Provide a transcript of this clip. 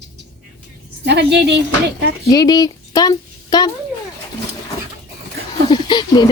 Lakad, JD. Dali, cut. JD, come, come. Di.